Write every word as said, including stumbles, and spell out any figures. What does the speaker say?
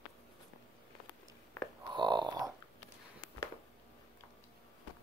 Oh.